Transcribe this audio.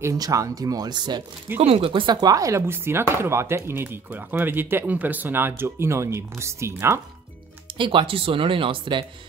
Enchantimals. Comunque questa qua è la bustina che trovate in edicola. Come vedete, un personaggio in ogni bustina. E qua ci sono le nostre